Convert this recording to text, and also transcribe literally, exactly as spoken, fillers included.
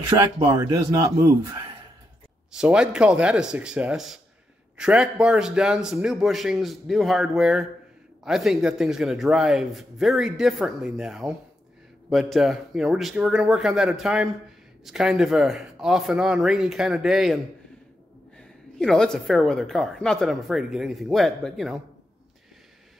Track bar does not move. So I'd call that a success. Track bar's done, some new bushings, new hardware. I think that thing's gonna drive very differently now. But, uh, you know, we're just, we're gonna work on that at a time. It's kind of a off and on rainy kind of day, and, you know, that's a fair weather car. Not that I'm afraid to get anything wet, but, you know.